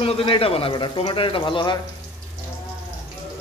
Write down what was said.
কোনোদিন এটা বানাবে, এটা টমেটো, এটা ভালো হয়।